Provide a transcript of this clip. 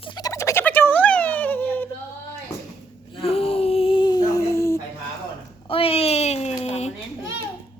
โอ้ย ไข่ผาบ่นะ โอ้ย